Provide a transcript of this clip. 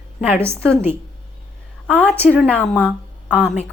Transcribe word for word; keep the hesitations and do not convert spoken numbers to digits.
నడుస్తుంది. ఆ చిరునామా ఆమెకు.